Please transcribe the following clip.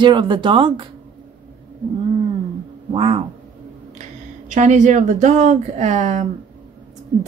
Year of the Dog. Wow. Chinese Year of the Dog.